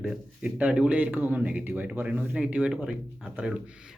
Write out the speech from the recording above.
ഇട്ട അടിപൊളിയായിരിക്കും തോന്നുന്നു. നെഗറ്റീവായിട്ട് പറയണവർ നെഗറ്റീവായിട്ട് പറയും, അത്രയേ ഉള്ളൂ.